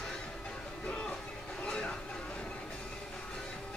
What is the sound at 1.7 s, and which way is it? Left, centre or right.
Vehicle, left.